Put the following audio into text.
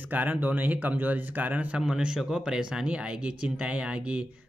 इस कारण दोनों ही कमजोर, जिस कारण सब मनुष्य को परेशानी आएगी, चिंताएं आएगी।